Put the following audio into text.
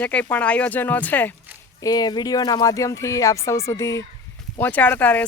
જે કંઈ પણ આયોજનો છે એ વિડીયોના માધ્યમથી આપ સૌ સુધી પહોંચાડતા રહેશું.